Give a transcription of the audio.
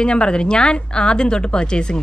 ഞാൻ പറഞ്ഞില്ല, ഞാൻ ആദ്യം തൊട്ട് പർച്ചേസിങ്.